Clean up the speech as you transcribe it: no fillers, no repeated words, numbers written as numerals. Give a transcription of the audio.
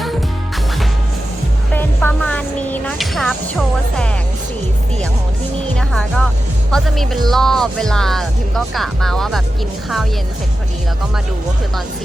เป็นประมาณนี้นะครับ โชว์แสงสีเสียงของที่นี่นะคะ ก็เขาจะมีเป็นรอบเวลาพิมพ์ก็กะมาว่าแบบกินข้าวเย็นเสร็จพอดี แล้วก็มาดูก็คือตอน